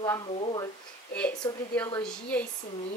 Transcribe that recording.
O amor, sobre ideologia e cinismo.